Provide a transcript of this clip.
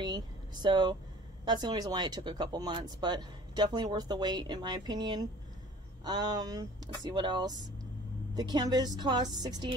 So that's the only reason why it took a couple months, but definitely worth the wait in my opinion. Let's see what else. The canvas costs 60.